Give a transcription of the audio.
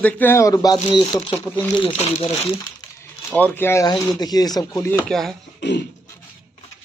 देखते हैं और बाद में ये सब चपटेंगे। ये सब इधर रखिए। और क्या आया है ये देखिए, ये सब खोलिए क्या है।